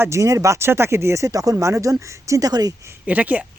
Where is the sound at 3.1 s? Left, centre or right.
Right.